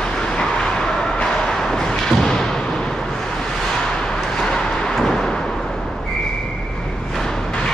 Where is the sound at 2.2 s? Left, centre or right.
Centre.